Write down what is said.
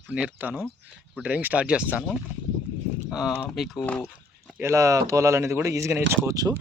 ఇప్పుడు నేర్పుతాను. ఇప్పుడు driving start చేస్తాను. మీకు ఎలా తోలాలనేది కూడా ఈజీగా నేర్చుకోవచ్చు.